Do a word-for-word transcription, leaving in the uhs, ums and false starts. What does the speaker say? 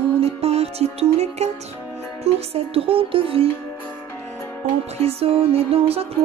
On est partis tous les quatre pour cette drôle de vie, emprisonnés dans un cloître.